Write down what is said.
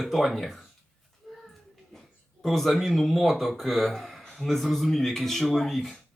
Питаннях. Про заміну маток не зрозумів якийсь чоловік.